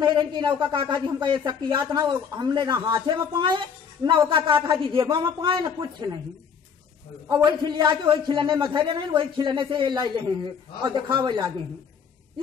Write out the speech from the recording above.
नहीं रही कि ना ओका काका जी हमका ये शक्तियात ना, हमने ना हाथे में पाए ना ओका काका जी जेबा में पाए ना कुछ नहीं। और वही खिलिया के वही खिलने में धरे नहीं, वही खिलने से ये लाई ले हैं और दिखावे लागे हैं।